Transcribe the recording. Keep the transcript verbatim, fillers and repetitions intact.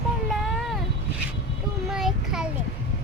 না, তোমায় খালে।